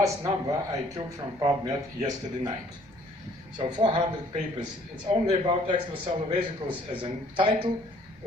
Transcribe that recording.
Last number I took from PubMed yesterday night. So 400 papers. It's only about extracellular vesicles as a title.